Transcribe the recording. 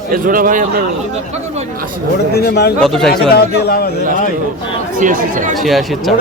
এ জোড়া ভাই আপনার কত চাইছে? 86। 86।